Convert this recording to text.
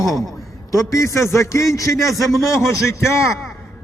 То після закінчення земного життя.